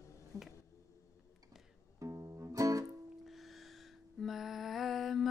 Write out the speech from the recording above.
Okay. My